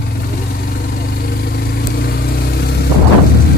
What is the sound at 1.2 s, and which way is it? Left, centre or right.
Vehicle, left.